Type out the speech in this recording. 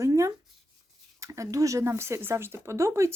Дуже нам все завжди подобається.